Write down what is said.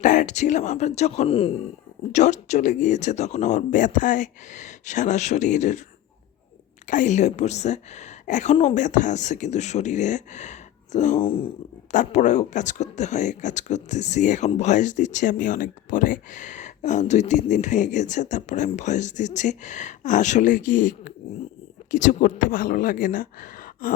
Tired ছিলাম। আবার যখন জ্বর চলে গিয়েছে তখন আমার ব্যথায় সারা শরীর কাইল হয়ে পড়ছে। এখনও ব্যথা আছে কিন্তু শরীরে, তো তারপরেও কাজ করতে হয়, কাজ করতেছি। এখন ভয়েস দিচ্ছি আমি অনেক পরে, 2-3 দিন হয়ে গেছে, তারপরে আমি ভয়েস দিচ্ছি। আসলে কি কিছু করতে ভালো লাগে না।